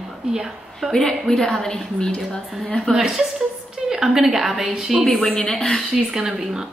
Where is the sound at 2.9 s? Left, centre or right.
Centre.